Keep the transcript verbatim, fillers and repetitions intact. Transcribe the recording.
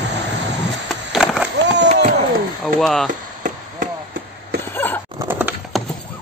Ała.